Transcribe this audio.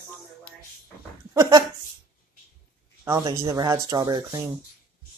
On their way. I don't think she's ever had strawberry cream.